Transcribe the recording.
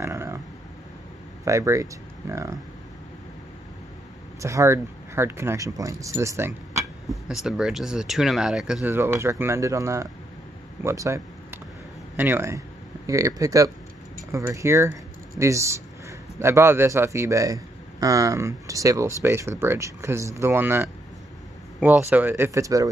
I don't know. Vibrate? No. It's a hard, hard connection point. It's this thing. This is the bridge. This is a Tune-o-matic. This is what was recommended on that website. Anyway, you got your pickup over here. These, I bought this off eBay to save a little space for the bridge, because the one that, well, also it fits better with